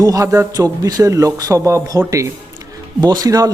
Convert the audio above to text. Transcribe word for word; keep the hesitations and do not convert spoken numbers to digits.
দু হাজার চব্বিশের লোকসভা ভোটে বসিরহাট।